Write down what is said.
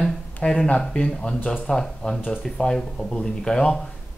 Had not been unjustifiably니까요.